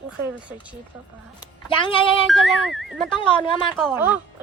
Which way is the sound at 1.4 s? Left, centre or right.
Centre.